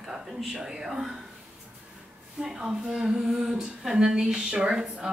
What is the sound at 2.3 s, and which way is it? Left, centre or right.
Speech, centre.